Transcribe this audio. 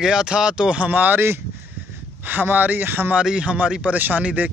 गया था तो हमारी हमारी हमारी हमारी परेशानी देख।